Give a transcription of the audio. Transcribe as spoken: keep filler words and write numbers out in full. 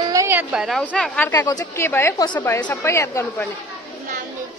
याद भएर आउँछ, अर्काको चाहिँ के भयो कसो भयो सबै याद गर्नुपर्ने।